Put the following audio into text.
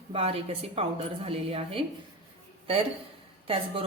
बारीक अशी पावडर झालेली आहे. तर त्याचबरोबर.